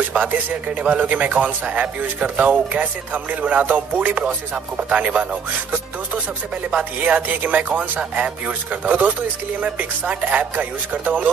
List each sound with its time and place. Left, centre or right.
0.1 s a man's voice: right
6.8 s a man's voice: right